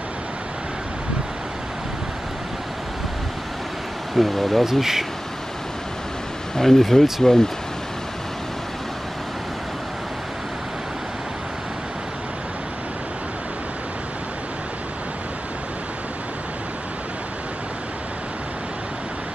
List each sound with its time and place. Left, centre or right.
4.2 s speech: centre
4.6 s speech: centre
6.5 s speech: centre